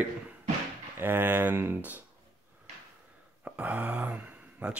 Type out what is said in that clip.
And that's